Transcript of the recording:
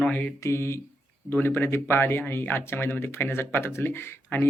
आहे ती दोन्ही पण ती पळाली आणि आजच्या मैदानामध्ये फायनलसाठी पात्र झाली आणि.